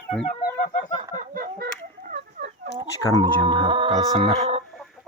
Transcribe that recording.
Çıkarmayacağım daha. Kalsınlar.